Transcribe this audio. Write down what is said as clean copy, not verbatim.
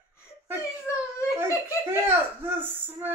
Say something. I can't. The smell.